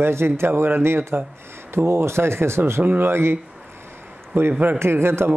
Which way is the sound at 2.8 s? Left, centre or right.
Right.